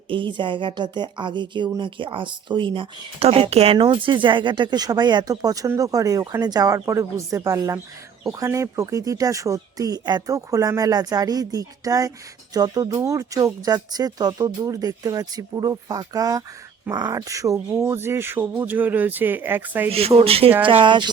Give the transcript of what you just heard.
এই জায়গাটাতে আগে কেউ নাকি আসতোই না। তবে কেন যে জায়গাটাকে সবাই এত পছন্দ করে ওখানে যাওয়ার পরে বুঝতে পারলাম। ওখানে প্রকৃতিটা সত্যি এত খোলামেলা, চারিদিকটায় যত দূর চোখ যাচ্ছে তত দূর দেখতে পাচ্ছি পুরো ফাঁকা মাঠ, সবুজে সবুজ হয়ে রয়েছে। এক সাইডে সর্ষে চাষ।